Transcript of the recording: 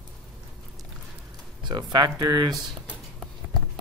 So factors.